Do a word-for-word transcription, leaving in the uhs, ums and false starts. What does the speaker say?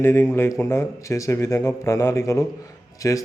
Engineering లేకుండా చేసే విధంగా ప్రణాళికలు చేస్తూ.